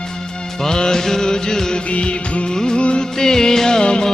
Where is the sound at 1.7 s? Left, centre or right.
Left.